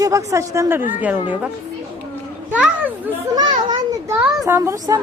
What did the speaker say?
Bak saçların da rüzgar oluyor bak. Daha hızlısını al anne, daha hızlı. Sen bunu sen.